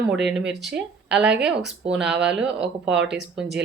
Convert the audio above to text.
3 ఎండుమిర్చి, అలాగే ఒక స్పూన్ ఆవాలు, ఒక పావు టీ స్పూన్.